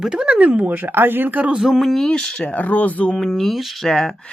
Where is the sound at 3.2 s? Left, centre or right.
Centre.